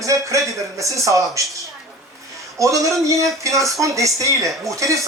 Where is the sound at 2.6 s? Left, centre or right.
Right.